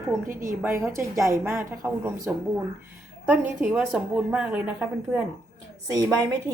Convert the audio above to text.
ภูมิที่ดีใบเขาจะใหญ่มากถ้าเขาอุดมสมบูรณ์ ต้นนี้ถือว่าสมบูรณ์มากเลยนะคะเพื่อนๆสี่ใบไม่ทิ้ง